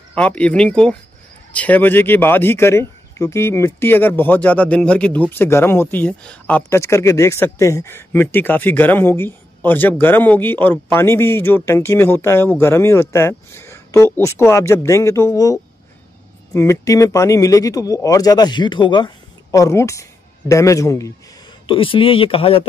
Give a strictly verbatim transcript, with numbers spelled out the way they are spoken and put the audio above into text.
आप इवनिंग को छः बजे के बाद ही करें, क्योंकि मिट्टी अगर बहुत ज़्यादा दिन भर की धूप से गर्म होती है, आप टच करके देख सकते हैं मिट्टी काफ़ी गर्म होगी, और जब गर्म होगी और पानी भी जो टंकी में होता है वो गर्म ही होता है, तो उसको आप जब देंगे तो वो मिट्टी में पानी मिलेगी तो वो और ज़्यादा हीट होगा और रूट्स डैमेज होंगी। तो इसलिए ये कहा जाता है।